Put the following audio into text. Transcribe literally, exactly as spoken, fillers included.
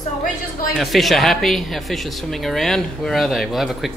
So we're just going Our fish are happy. Our fish are swimming around. Where are they? We'll have a quick